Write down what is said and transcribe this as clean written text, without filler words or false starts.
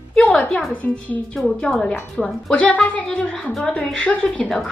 用了第二个星期就掉了俩钻。我真的发现这就是很多人对于奢侈品的。